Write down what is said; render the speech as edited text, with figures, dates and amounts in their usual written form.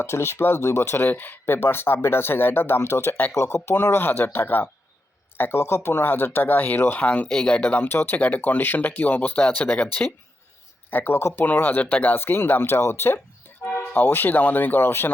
45 plus, 2 বছরের papers update আছে। গাড়িটার দামটা হচ্ছে 1,15,000 টাকা। 1,15,000 টাকা হিরো হাং এই গাড়িটার দাম হচ্ছে। গাড়িটার কন্ডিশনটা কী অবস্থায় আছে দেখাচ্ছি। 1,15,000 টাকা আস্কিং দাম চাওয়া হচ্ছে। অবশ্যই দামাদামি করার অপশন।